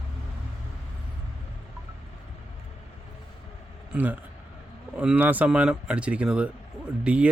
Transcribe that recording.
ഇന്ന് ഒന്നാം സമ്മാനം അടിച്ചിരിക്കുന്നത് DL.